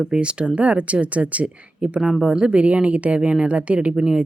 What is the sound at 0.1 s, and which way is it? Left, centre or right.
A woman's voice, centre.